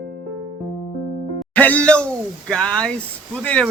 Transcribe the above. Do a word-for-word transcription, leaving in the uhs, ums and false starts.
Hello guys, പുതിയ.